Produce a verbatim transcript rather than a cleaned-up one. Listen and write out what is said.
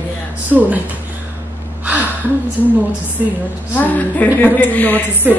So like, I don't even know what to say. Actually. I don't even know what to say.